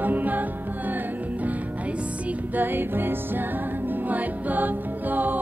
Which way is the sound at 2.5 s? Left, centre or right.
Right.